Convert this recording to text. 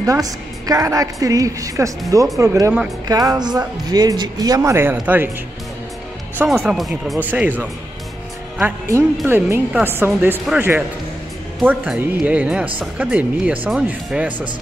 Das características do programa Casa Verde e Amarela, tá, gente? Só mostrar um pouquinho para vocês, ó, a implementação desse projeto. Portaria aí, né? Academia, salão de festas.